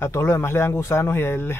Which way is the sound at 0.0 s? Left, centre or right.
Left.